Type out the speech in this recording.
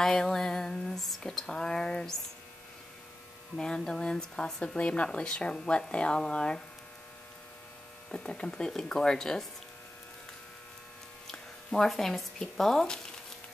Violins, guitars, mandolins possibly. I'm not really sure what they all are, but they're completely gorgeous. More famous people.